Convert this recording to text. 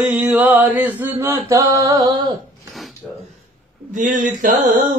वारिस न था, दिल था।